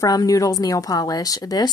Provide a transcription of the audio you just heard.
From Noodlz Nail Polish. This